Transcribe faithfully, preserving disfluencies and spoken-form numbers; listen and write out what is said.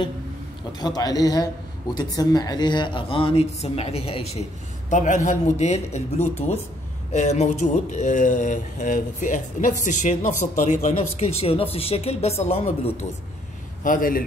وتحط عليها وتتسمع عليها أغاني، تتسمع عليها اي شيء. طبعا هالموديل البلوتوث موجود في نفس الشيء، نفس الطريقة، نفس كل شيء ونفس الشكل، بس اللهم بلوتوث. هذا.